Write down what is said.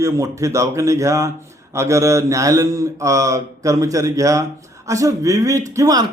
मोठे दवाखाने घ्या, अगर न्यायालयीन कर्मचारी घ्या, अशा विविध किंवा.